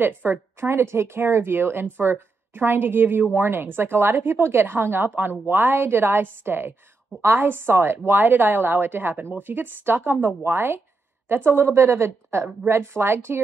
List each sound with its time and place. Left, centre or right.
0.0 s a woman's voice: right
0.6 s a woman's voice: right